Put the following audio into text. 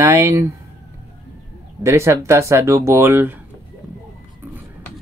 9 diri sabta sa double.